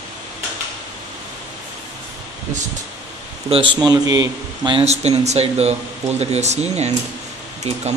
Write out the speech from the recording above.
Just put a small little minus pin inside the hole that you are seeing and it will come.